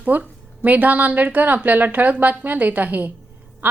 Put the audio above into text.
मेधा नांदेडकर आपल्याला ठळक बातम्या देत आहे.